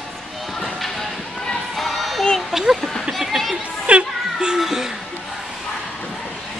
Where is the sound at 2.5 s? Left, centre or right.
Centre.